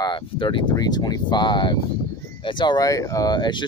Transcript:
33.25. That's all right. It's just.